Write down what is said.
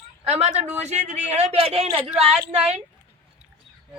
આમાં તો ડોશી જ રીહણે બેઠે ને હજુ આયા જ નહીં.